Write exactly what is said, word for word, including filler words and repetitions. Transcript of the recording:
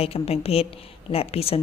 กำแพงเพชร และพิษณ